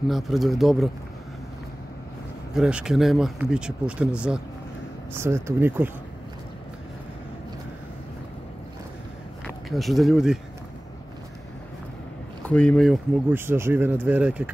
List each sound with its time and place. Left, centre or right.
0.1 s speech: centre
2.5 s speech: centre
9.7 s speech: centre
12.4 s speech: centre